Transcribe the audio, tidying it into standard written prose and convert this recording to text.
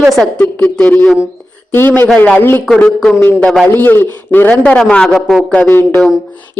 சக்திக்கு தெரியும். தீமைகள் அள்ளி கொடுக்கும் இந்த வழியை நிரந்தரமாக போக்க வேண்டும்.